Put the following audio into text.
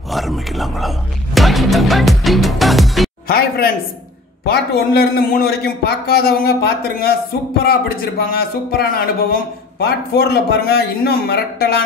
ஆரம்பிக்கலாங்களா? Hi friends, part 1லேருந்து 3 வரைக்கும் பார்க்காதவங்க பார்த்துருங்க. சூப்பராக பிடிச்சிருப்பாங்க, சூப்பரான அனுபவம். பார்ட் 4ல் பாருங்கள், இன்னும் மிரட்டலான.